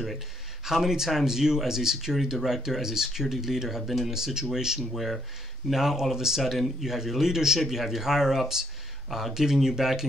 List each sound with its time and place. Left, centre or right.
0.7 s speech: centre
4.9 s speech: centre